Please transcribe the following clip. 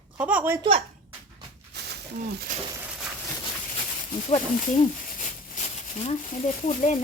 ขอบอกเลยจวด มันจวดจริงๆนะไม่ได้พูดเล่น